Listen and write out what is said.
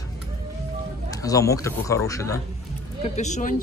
Замок такой хороший, да? Капюшончик.